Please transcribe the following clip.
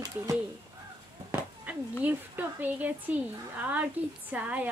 পেলে। আর গিফটও পেয়ে গেছি, আর কি চাই।